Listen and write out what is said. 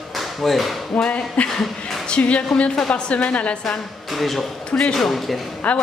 Ouais. Ouais. Tu viens combien de fois par semaine à la salle? Tous les jours. Tous les jours. Ah ouais.